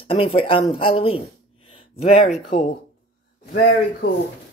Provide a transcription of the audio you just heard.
I mean, for Halloween. Very cool. Very cool.